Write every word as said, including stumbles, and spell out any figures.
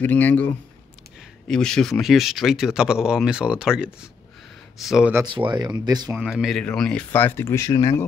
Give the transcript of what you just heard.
Shooting angle, it would shoot from here straight to the top of the wall, miss all the targets. So that's why on this one I made it only a five degree shooting angle.